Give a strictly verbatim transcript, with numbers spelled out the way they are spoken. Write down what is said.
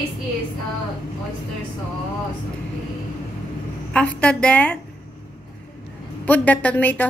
This is uh, oyster sauce. Okay. After that, put the tomato.